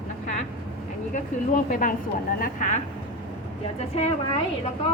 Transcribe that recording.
นะคะ อันนี้ก็คือล่วงไปบางส่วนแล้วนะคะ เดี๋ยวจะแช่ไว้แล้วก็